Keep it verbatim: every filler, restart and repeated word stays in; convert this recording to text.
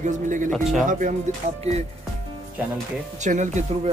गज मिलेगा, लेकिन अच्छा। यहाँ पे हम आपके चैनल के चैनल के थ्रू।